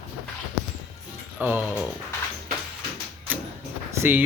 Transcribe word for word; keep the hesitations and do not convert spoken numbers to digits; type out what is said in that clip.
Oh. See.